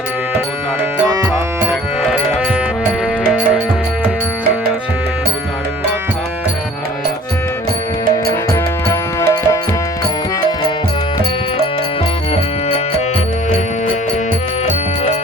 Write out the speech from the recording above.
খোদার কথা দেখায় আসমানে কেন? জিজ্ঞাসিলে খোদার কথা দেখায় আসমানে।